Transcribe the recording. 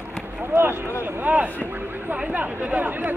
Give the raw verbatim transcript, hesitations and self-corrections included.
Хорош.